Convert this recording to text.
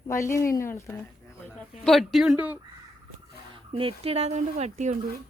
വലിയ മീനിനെ വളർത്തുന്നു. പട്ടിയുണ്ടോ? നെറ്റിടാത്തോണ്ട് പട്ടിയുണ്ടോ?